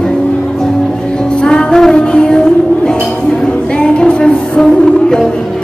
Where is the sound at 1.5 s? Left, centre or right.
Centre.